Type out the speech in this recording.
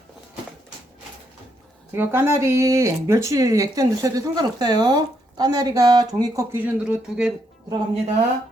이거 까나리 멸치 액젓 넣으셔도 상관없어요. 까나리가 종이컵 기준으로 2개 들어갑니다.